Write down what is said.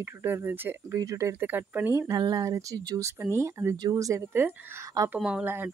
Beetroot இருந்துச்சு. Beetroot எடுத்து cut பண்ணி நல்லா அரைச்சி ஜூஸ் பண்ணி அந்த ஜூஸ் எடுத்து ஆப்ப மாவில் ஆட்.